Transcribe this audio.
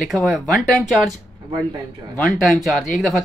लिखा हुआ है one time charge, one time charge, one time charge. एक दफ़ा।